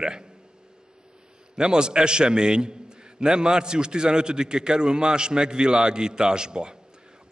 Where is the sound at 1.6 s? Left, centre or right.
Right.